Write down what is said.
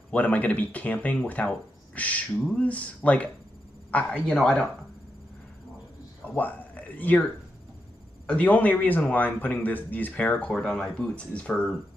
What am I going to be camping without shoes? Like, I don't, what, you're, the only reason why I'm putting these paracord on my boots is for